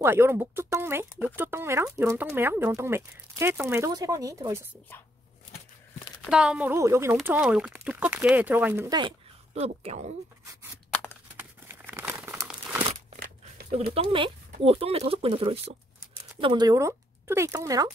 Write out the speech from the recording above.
와, 요런 목조 떡메, 욕조 떡메랑 요런 떡메랑 요런 떡메, 제 떡메도 세 권이 들어있었습니다. 그 다음으로 여긴 엄청 이렇게 두껍게 들어가 있는데 뜯어볼게요. 여기도 떡메, 오, 떡메 5권이나 들어있어. 일단 먼저 요런 투데이 떡메랑.